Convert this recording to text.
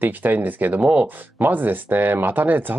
ていきたいんですけれども、まずですね、またね、